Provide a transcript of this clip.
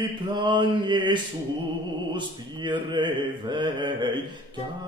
Plan et soupire éveil.